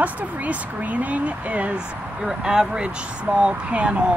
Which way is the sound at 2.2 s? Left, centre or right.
Centre.